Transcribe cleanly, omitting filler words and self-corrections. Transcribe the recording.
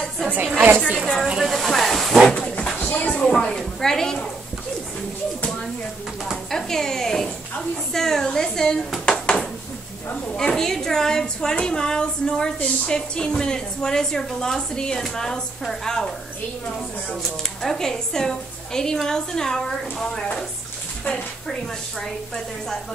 So we can make sure to go over the quest. She is Hawaiian. Ready? Blonde hair, blue eyes. Okay, so listen. If you drive 20 miles north in 15 minutes, what is your velocity in miles per hour? 80 miles an hour. Okay, so 80 miles an hour, almost, but pretty much right. But there's that little